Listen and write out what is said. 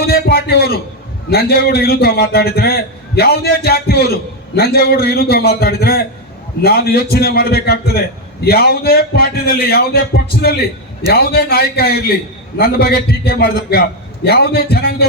ಯಾವುದೇ ಪಾರ್ಟಿಯವರು ನಂಜೇಗೌಡರ ವಿರುದ್ಧ ಮಾತಾಡಿದ್ರೆ, ಯಾವುದೇ ಜಾತಿಯವರು ನಂಜೇಗೌಡರ ವಿರುದ್ಧ ಮಾತಾಡಿದ್ರೆ ನಾನು ಯೋಚನೆ ಮಾಡಬೇಕಾಗ್ತದೆ. ಯಾವುದೇ ಪಾರ್ಟಿನಲ್ಲಿ, ಯಾವುದೇ ಪಕ್ಷದಲ್ಲಿ, ಯಾವುದೇ ನಾಯಕ ಇರಲಿ, ನನ್ನ ಬಗ್ಗೆ ಟೀಕೆ ಮಾಡಿದಾಗ, ಯಾವುದೇ ಜನಾಂಗದ.